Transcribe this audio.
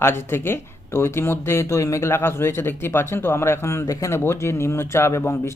আজ থেকে। তো ইতিমধ্যে তো এই মেঘলা আকাশ রয়েছে দেখতেই পাচ্ছেন। তো আমরা এখন দেখে নেব যে নিম্নচাপ এবং